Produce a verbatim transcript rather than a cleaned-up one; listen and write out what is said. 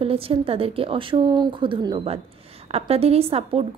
ফেলেছেন তাদেরকে অসংখ্য ধন্যবাদ। আপনাদের এই সাপোর্ট।